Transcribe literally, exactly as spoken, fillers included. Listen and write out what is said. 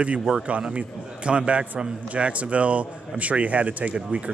Have you work on? I mean, coming back from Jacksonville, I'm sure you had to take a week or